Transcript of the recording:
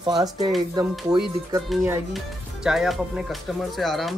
Fast है एकदम, कोई दिक्कत नहीं आएगी। चाहे आप अपने कस्टमर से आराम।